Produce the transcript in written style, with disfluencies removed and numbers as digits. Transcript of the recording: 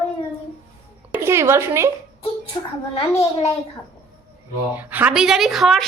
কি খাবি বল শুনি? কিচ্ছু খাবো না, আমি এগুলাই খাবো। হাবি জাবি খাওয়ার।